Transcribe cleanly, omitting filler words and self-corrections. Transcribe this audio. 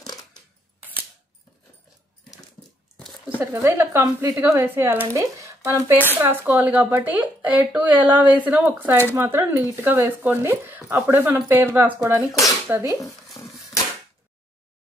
చూసారు కదా, ఇలా కంప్లీట్గా వేసేయాలండి. మనం పేరు రాసుకోవాలి కాబట్టి ఎటు ఎలా వేసినా ఒక సైడ్ మాత్రం నీట్గా వేసుకోండి, అప్పుడే మనం పేరు రాసుకోవడానికి కుదురుతుంది.